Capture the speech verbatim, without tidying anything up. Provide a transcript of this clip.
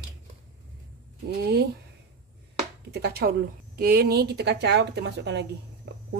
Okey. Kita kacau dulu. Okey, ni kita kacau, kita masukkan lagi.